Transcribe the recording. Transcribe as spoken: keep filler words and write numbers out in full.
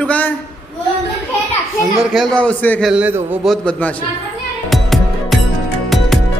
कहाँ है? अंदर खेल रहा है, उससे खेलने दो, वो बहुत बदमाश है।